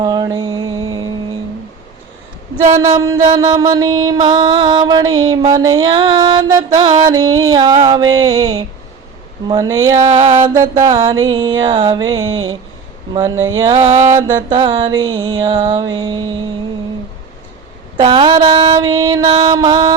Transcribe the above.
જનમ જનમની માવડી, મને યાદ તારી આવે, મને યાદ તારી આવે, મને યાદ તારી આવે. તારા વિના.